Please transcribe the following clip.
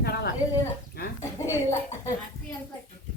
ಇಲ್ಲ. ಇಲ್ಲ.